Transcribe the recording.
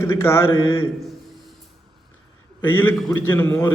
இது காரு. வெயிலுக்கு குடிக்கணும் மோர்.